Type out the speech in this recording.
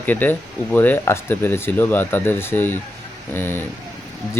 কেটে উপরে আসতে পেরেছিল বা তাদের সেই।